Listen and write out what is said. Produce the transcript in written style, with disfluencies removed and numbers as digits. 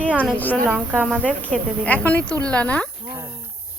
অনেকগুলো লঙ্কা আমাদের খেতে দিল। এখনই তুললা না?